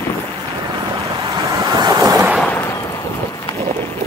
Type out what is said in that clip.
(no speech)